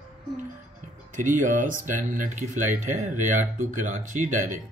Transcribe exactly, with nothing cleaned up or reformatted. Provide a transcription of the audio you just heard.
Three hours ten minute की flight है Riyadh to Karachi direct.